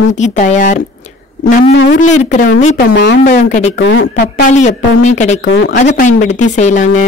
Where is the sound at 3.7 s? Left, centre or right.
Left.